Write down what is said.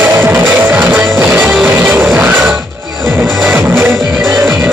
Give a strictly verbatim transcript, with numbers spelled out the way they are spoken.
Every time I think of you, you're giving me.